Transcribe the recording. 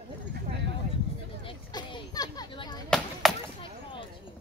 And then the next day, you're like, of course I called you.